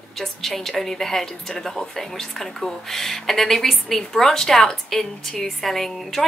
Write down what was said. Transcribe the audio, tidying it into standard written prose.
Just change only the head instead of the whole thing, which is kind of cool. And then they recently branched out into selling dry